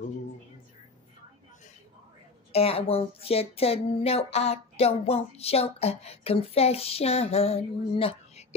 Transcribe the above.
And I want you to know I don't want your confession.